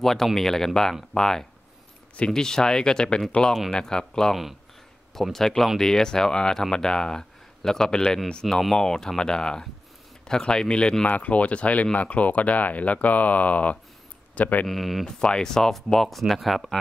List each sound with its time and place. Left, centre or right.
0.0 s speech: centre; by 14.7 s left
14.7 s speech: centre
15.0 s speech: centre